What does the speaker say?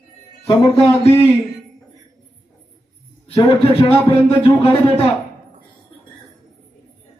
समोरचा अगदी शेवटच्या क्षणापर्यंत जीव काढत होता.